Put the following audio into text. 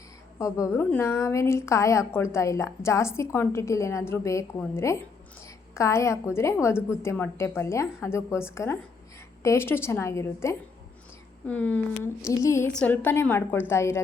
ಒಬ್ಬೊಬ್ಬರು. ನಾವೇನಿಲ್ಲಿ ಕಾಯಿ ಹಾಕ್ಕೊಳ್ತಾ ಇಲ್ಲ. ಜಾಸ್ತಿ ಕ್ವಾಂಟಿಟಿಲಿ ಏನಾದರೂ ಬೇಕು ಅಂದರೆ ಕಾಯಿ ಹಾಕಿದ್ರೆ ಒದಗುತ್ತೆ ಮೊಟ್ಟೆ ಪಲ್ಯ, ಅದಕ್ಕೋಸ್ಕರ ಟೇಸ್ಟು ಚೆನ್ನಾಗಿರುತ್ತೆ. ಇಲ್ಲಿ ಸ್ವಲ್ಪನೇ ಮಾಡ್ಕೊಳ್ತಾ ಇರೋದು.